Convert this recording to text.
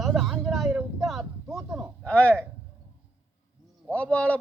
அதாவது ஆஞ்சநேயரை விட்டு தூத்தணும். கோபால.